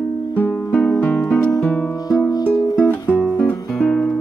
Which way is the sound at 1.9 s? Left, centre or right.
Left.